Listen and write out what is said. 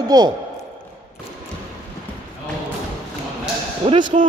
Ball. What is going